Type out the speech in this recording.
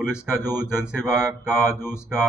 Police का जो जनसेवा का जो उसका।